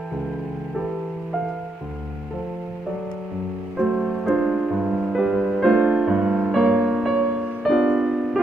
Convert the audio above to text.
(no speech)